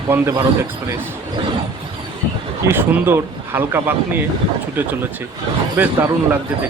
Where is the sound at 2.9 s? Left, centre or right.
Right.